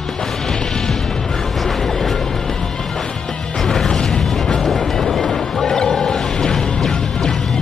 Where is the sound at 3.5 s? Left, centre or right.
Centre.